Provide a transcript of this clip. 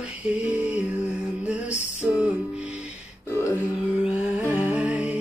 Hill and the sun will rise.